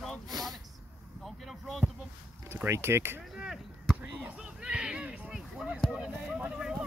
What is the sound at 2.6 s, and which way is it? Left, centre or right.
Speech, right.